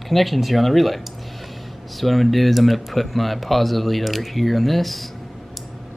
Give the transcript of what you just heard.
Connections here on the relay. So what I'm going to do is I'm going to put my positive lead over here on this.